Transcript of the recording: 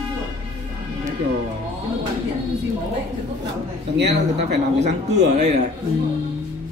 Đấy, kiểu nghĩa là người ta phải làm cái răng cưa ở đây này.